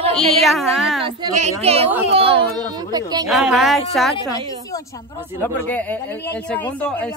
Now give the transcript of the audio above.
Y ajá. Que hubo un pequeño. Ajá, exacto. No, porque el segundo.